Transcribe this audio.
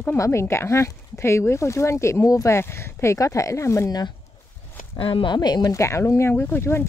Có mở miệng cạo ha. Thì quý cô chú anh chị mua về thì có thể là mình mở miệng mình cạo luôn nha quý cô chú anh.